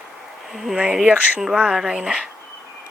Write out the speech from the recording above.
นายเรียกฉันว่าอะไรนะ